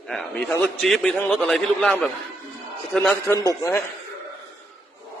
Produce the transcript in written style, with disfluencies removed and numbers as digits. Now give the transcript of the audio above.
มีทั้งรถจี๊ปมีทั้งรถอะไรที่รูปร่างแบบ สะเทินน้ำสะเทินบกนะฮะ